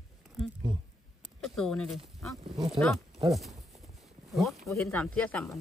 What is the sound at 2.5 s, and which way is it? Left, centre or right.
Speech, centre.